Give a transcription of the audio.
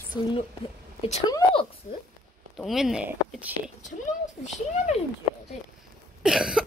1000로벅스? 너무했네. 그치? 1000로벅스 10만 원 줘야 돼.